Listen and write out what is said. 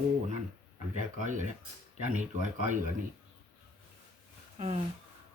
นั่นตั้งแต่ก้อยอยู่แล้วเจ้านี่ช่วยก้อยอยู่นี่ อืม